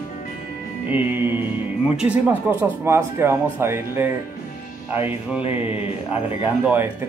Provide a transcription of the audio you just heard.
Y muchísimas cosas más que vamos a irle agregando a este.